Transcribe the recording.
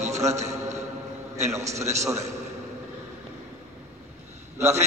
Fratelli e nostre sorelle. La fede.